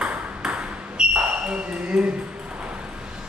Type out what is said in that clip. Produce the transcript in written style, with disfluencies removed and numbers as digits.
2比0。